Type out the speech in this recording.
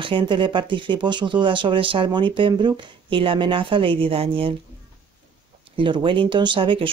Agente le participó sus dudas sobre Salmon y Pembroke y la amenaza a Lady Daniel. Lord Wellington sabe que